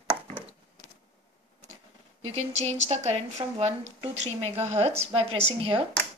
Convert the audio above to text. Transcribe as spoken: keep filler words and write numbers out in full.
You can change the current from one to three megahertz by pressing here.